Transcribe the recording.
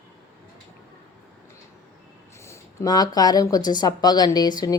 మా కారం కొంచెం సప్పగా అండి. సున్ని.